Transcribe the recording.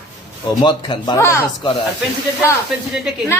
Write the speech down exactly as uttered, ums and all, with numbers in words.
ও মদ খান, বারো লাইসেন্স করা আছে। পেন্সিলটা পেন্সিলটা কে? না।